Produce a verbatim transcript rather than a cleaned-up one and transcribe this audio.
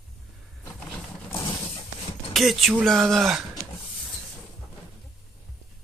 ¡Qué chulada!